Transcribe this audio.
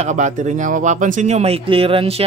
Battery niya. Mapapansin nyo, may clearance siya.